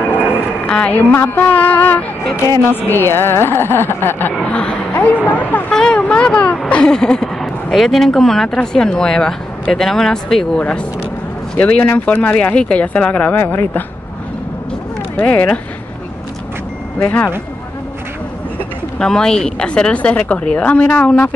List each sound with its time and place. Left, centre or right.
0.0 s a sound: left
0.7 s a woman's voice: centre
0.9 s speech: left
2.9 s a woman's voice: left
4.4 s speech: centre
4.9 s speech: left
5.7 s a sound: centre
6.7 s speech: centre
11.5 s speech: left
15.1 s speech: left
18.9 s speech: centre